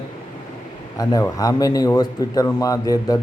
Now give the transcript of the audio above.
અને સામેની હોસ્પિટલમાં જે.